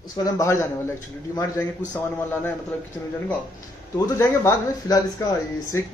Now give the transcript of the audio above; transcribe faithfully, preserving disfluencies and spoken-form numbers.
उसके बाद हम बाहर जाने वाले हैं, actually D mart जाएंगे, कुछ सामान वामान लाना है, मतलब किचन विचन का, तो वो तो जाएंगे बाद में। फिलहाल इसका ये सेक।